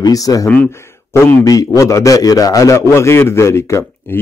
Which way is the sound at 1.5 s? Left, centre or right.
Left.